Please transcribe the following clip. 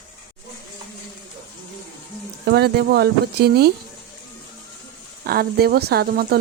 এবারে দেব অল্প চিনি আর দেব স্বাদ মতো।